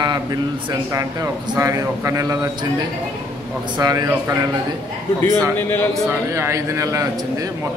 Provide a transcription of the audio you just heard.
Bills ఎంత అంటే ఒకసారి ఒక్క నెలది వచ్చింది, ఒకసారి ఒక నెలది, ఒకసారి 5 నెలలు వచ్చింది.